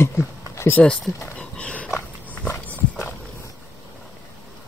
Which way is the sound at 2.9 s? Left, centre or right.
Left.